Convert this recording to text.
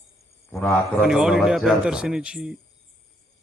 पुन्हा 11 आणि all India panther सेनेची.